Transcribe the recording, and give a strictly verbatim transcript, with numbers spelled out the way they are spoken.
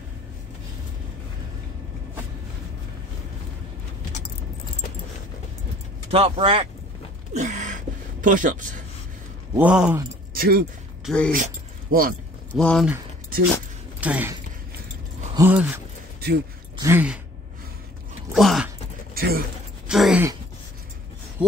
Top rack. Push-ups. One, two, three, one, one, two, three. One, two, three. One, two, three.